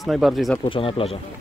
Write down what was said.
Najbardziej zatłoczona plaża.